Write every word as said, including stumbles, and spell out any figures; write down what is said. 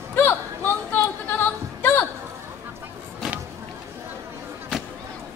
Dua langkah ke kanan, jalan.